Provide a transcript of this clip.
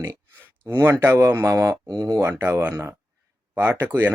'ఊ అంటావా మావా ఊహూ అంటావా అన్న' పాటకు.